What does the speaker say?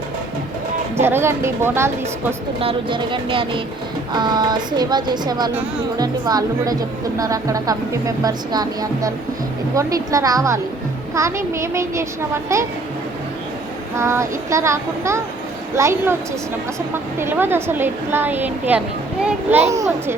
జరగండి, బోనాలు తీసుకొస్తున్నారు జరగండి అని సేవ చేసే వాళ్ళు ఉంటారు చూడండి, వాళ్ళు కూడా చెప్తున్నారు అక్కడ కమిటీ మెంబర్స్ కానీ అందరు. ఇదిగోండి ఇట్లా రావాలి. కానీ మేమేం చేసినామంటే ఇట్లా రాకుండా లైన్లో వచ్చేసినాం. అసలు మాకు తెలియదు అసలు ఎట్లా ఏంటి అని. లైన్కి వచ్చేసినాం.